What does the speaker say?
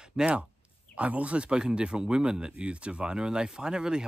Now, I've also spoken to different women that use Diviner, and they find it really